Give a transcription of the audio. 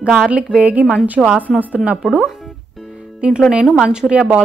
Garlic వేగి మంచి వాసన వస్తున్నప్పుడు దీంట్లో నేను మంచూరియా.